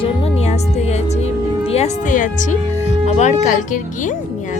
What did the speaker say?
জন্য নিয়ে আসতে গেছি, দিয়ে আসতে যাচ্ছি, আবার কালকের গিয়ে নিয়ে।